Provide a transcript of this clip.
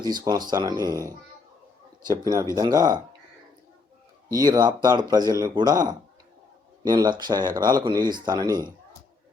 తీసుకొని వస్తానని చెప్పిన విధంగా ఈ రాప్తాడు ప్రజల్ని కూడా నేను 1,00,000 ఎకరాలకు నీరు ఇస్తానని.